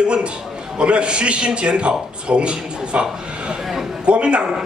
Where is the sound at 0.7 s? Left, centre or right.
Right.